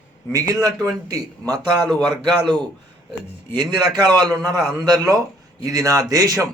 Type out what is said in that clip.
మిగిలినటువంటి మతాలు, వర్గాలు, ఎన్ని రకాల వాళ్ళు ఉన్నారో అందరిలో ఇది నా దేశం.